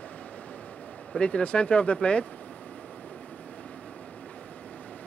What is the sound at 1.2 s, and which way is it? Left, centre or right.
Speech, left.